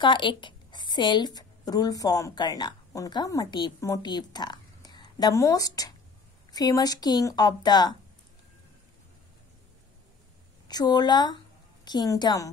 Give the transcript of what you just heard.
का एक self rule form करना उनका मोटिव था। The most famous king of the Chola kingdom.